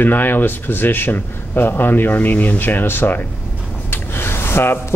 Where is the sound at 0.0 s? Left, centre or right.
Left.